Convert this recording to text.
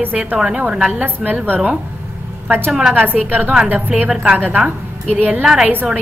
சேர்த்த உடனே ஒரு நல்ல ஸ்மெல் வரும். பச்சை மிளகாய் சேர்க்கறதும் அந்த ஃப்ளேவருக்காக தான். இது எல்லா ரைஸோட.